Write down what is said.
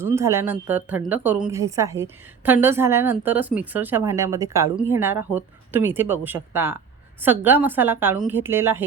झाल्यानंतर थंड करून घ्यायचा आहे. थंड झाल्यानंतरच मिक्सरच्या भांड्यामध्ये काढून घेणार आहोत. तुम्ही इथे बघू शकता, सगळा मसाला काढून घेतलेला आहे.